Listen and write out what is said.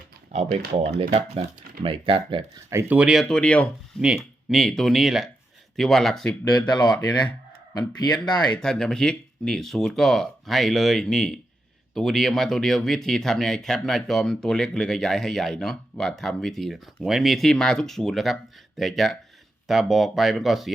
เอาไปก่อนเลยครับนะไม่กักเลยไอตัวเดียวตัวเดียว นี่ตัวนี้แหละ ที่ว่าหลักสิบเดินตลอดเนี่ยนะมันเพี้ยนได้ท่านจะมาชิก นี่สูตรก็ให้เลยนี่ ตัวเดียวมาตัวเดียววิธีทำยังไงแคปหน้าจอมตัวเล็กเลยขยายให้ใหญ่เนาะว่าทำวิธีหวยมีที่มาทุกสูตรแล้วครับ แต่จะ ถ้าบอกไปมันก็เสีย